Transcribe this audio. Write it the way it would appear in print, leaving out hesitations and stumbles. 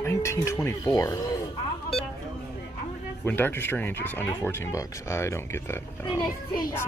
1924. When Doctor Strange is under 14 bucks, I don't get that. It's